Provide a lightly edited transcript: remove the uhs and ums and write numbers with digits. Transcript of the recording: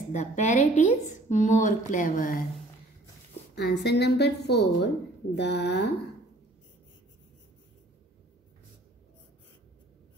The parrot is more clever. Answer number 4. The